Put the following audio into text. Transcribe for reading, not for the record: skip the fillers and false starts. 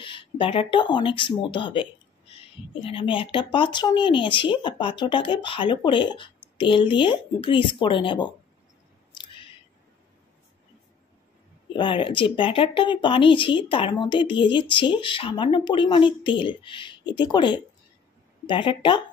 ব্যাটারটা অনেক স্মুথ হবে। এখানে আমি একটা পাত্র নিয়ে নিয়েছি, আর পাত্রটাকে ভালো করে তেল দিয়ে গ্রিস করে নেব। এবার যে ব্যাটারটা আমি বানিয়েছি তার মধ্যে দিয়ে দিচ্ছি সামান্য পরিমাণে তেল। এতে করে ব্যাটারটা